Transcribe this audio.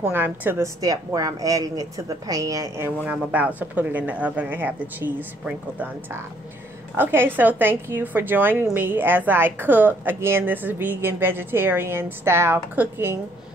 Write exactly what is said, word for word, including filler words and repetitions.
When I'm to the step where I'm adding it to the pan and when I'm about to put it in the oven and have the cheese sprinkled on top. Okay, so thank you for joining me as I cook. Again, this is vegan, vegetarian style cooking.